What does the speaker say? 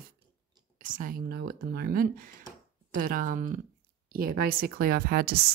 saying no at the moment. But yeah, basically I've had to